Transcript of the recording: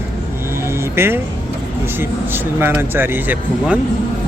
297만원짜리 제품은